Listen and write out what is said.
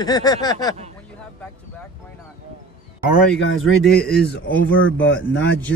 When you have back to back, why not? All right, you guys, raid day is over, but not just.